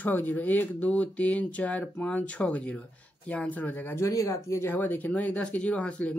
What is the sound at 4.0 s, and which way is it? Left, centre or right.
Speech, left.